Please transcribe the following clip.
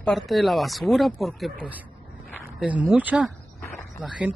Parte de la basura porque pues es mucha. La gente.